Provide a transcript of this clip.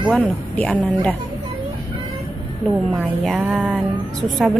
Ribuan loh di Ananda. Lumayan susah.